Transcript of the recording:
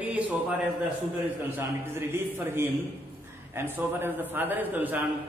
So far as the suitor is concerned, it is relief for him, and so far as the father is concerned,